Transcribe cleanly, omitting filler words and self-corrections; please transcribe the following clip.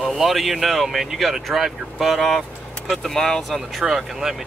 A lot of you know, man, you got to drive your butt off, put the miles on the truck, and let me